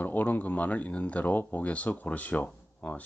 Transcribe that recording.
옳은 것만을 있는 대로 보기에서 고르시오.